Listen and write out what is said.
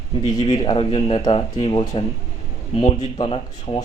বিজেপির আরেকজন নেতা তিনি বলছেন, মসজিদ বানাক।